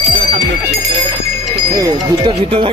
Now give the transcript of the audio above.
भित्र।